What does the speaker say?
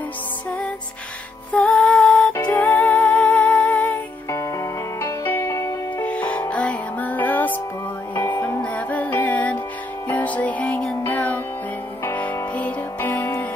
Since that day, I am a lost boy from Neverland, usually hanging out with Peter Pan.